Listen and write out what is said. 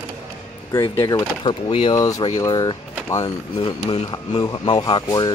Gravedigger with the purple wheels, regular Mohawk Warrior.